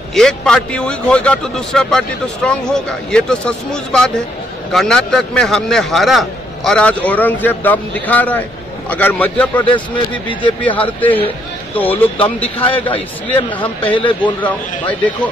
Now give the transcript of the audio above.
एक party week होगा तो दूसरा पार्टी तो स्ट्रांग होगा, ये तो सचमुच बात है। कर्नाटक में हमने हारा और आज औरंगजेब दम दिखा रहा है। अगर मध्य प्रदेश में भी बीजेपी हारते हैं तो वो लोग दम दिखाएगा। इसलिए हम पहले बोल रहा हूँ भाई देखो।